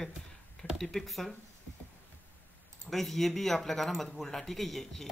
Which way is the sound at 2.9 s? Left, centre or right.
Centre.